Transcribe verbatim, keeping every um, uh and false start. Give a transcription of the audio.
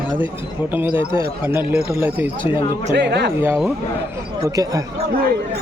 అది పూట మీద అయితే పన్నెండు లీటర్లు అయితే ఇచ్చిందని చెప్తున్నారు ఈ ఆవు. ఓకే.